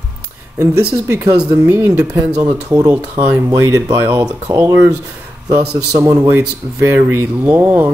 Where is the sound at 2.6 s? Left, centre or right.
Right.